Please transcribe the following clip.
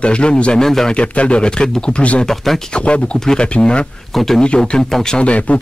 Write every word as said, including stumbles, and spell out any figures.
Nous amène vers un capital de retraite beaucoup plus important qui croît beaucoup plus rapidement, compte tenu qu'il n'y a aucune ponction d'impôt.